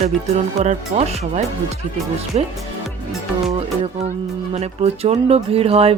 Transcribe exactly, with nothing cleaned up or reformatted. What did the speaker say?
বিতরণ করার পর সবাই ভোজ খেতে বসবে। তো এরকম মানে প্রচণ্ড ভিড় হয়।